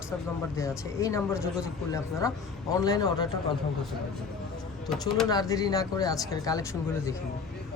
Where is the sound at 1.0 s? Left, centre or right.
Centre.